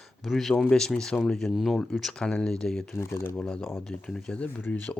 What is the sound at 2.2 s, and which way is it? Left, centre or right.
Speech, centre.